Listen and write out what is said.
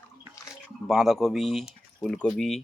বাঁধাকপি, ফুলকপি।